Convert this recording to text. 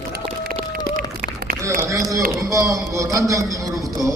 네, 안녕하세요. 금방 그 단장님으로부터.